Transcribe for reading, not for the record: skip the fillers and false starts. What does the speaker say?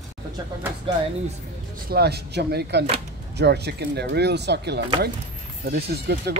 So check out this Guyanese slash Jamaican jerk chicken there, real succulent, right? So this is good to go.